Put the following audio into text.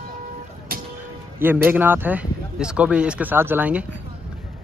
ये मेघनाथ है, इसको भी इसके साथ जलाएंगे।